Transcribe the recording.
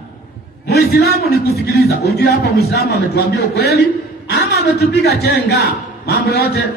Muislamu ni kusikiliza, ujue hapa Muislamu ametuambia ukweli ama ametupiga chenga, mambo yote.